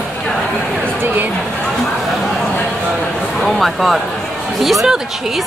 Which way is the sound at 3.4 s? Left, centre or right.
Centre.